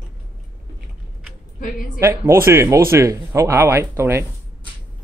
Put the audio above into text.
佢幾時？冇樹冇樹，好，下一位到你。